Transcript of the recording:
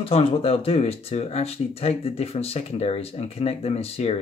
Sometimes what they'll do is to actually take the different secondaries and connect them in series.